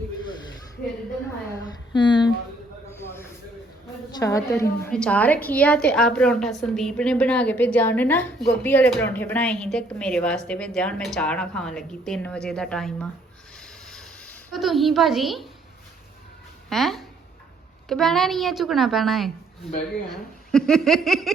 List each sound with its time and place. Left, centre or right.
1.9 s speech: centre
4.1 s a woman's voice: centre
13.6 s a sound: centre
16.6 s a woman's voice: centre